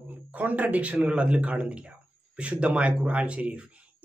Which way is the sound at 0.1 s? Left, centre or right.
Right.